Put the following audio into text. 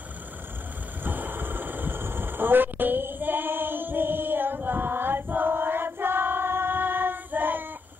We thank thee, O God, for a prophet.